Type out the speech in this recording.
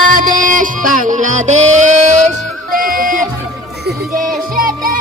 Bangladesh, Bangladesh.